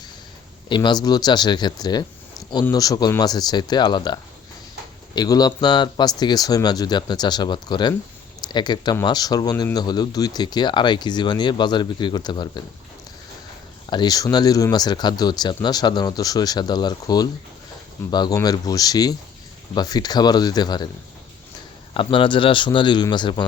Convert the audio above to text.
এই মাছগুলো চাষের ক্ষেত্রে অন্য সকল মাছের চাইতে আলাদা। এগুলো আপনার 5 থেকে 6 মাস যদি আপনি চাষাবাদ করেন, এক একটা মাছ সর্বনিম্ন হলেও 2 থেকে 2.5 কেজি বানিয়ে বাজারে বিক্রি করতে পারবেন। আর এই সোনালি রুই মাছের খাদ্য হচ্ছে আপনার সাধারণত সরিষা দালার খোল বা গমের ভুসি বা ফিট খাবারও দিতে পারেন। আপনারা যারা সোনালি রুই মাছের পোনা